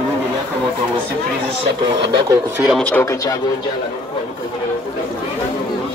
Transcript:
Erya Kamotongo sifirizi 3 abaka okufiira mu kitooke kya gonja nga n'okuba butoberera okudda ku.